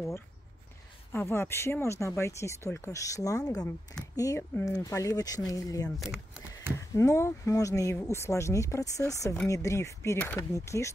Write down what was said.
А вообще можно обойтись только шлангом и поливочной лентой. Но можно и усложнить процесс, внедрив переходники.